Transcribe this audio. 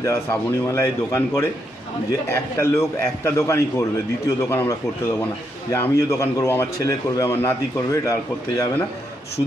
যারা শ্রাবণী মেলায় দোকান করে, যে একটা লোক একটা দোকানই করবে, দ্বিতীয় দোকান আমরা করতে দেবো না। যে আমিও দোকান করবো, আমার ছেলে করবে, আমার নাতি করবে, এটা আর করতে যাবে না। শুধু।